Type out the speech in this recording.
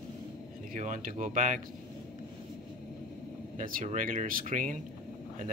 And if you want to go back, that's your regular screen. And